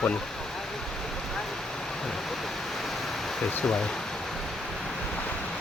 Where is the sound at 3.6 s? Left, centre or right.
Centre.